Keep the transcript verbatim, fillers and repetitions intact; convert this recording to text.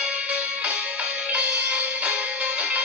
(no speech)